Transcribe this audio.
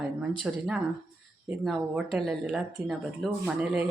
ಮಂಚೂರಿನ ಇದು ನಾವು ಹೋಟೆಲಲ್ಲೆಲ್ಲ ತಿನ್ನೋ ಬದಲು ಮನೇಲೇ.